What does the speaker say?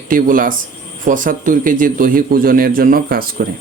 একটি bolus 75 KG দৈহিক ওজনের জন্য কাজ করে।